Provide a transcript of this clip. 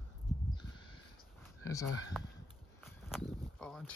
There's a volunteer.